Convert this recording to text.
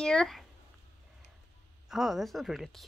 Here. Oh, this is really cute.